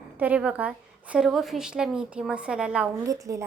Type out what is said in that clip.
तर हे बघा, सर्व फिशला मी इथे मसाला लावून घेतलेला.